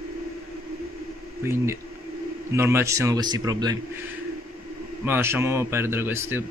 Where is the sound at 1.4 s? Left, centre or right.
Centre.